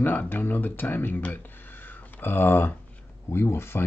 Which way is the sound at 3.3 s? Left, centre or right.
Left.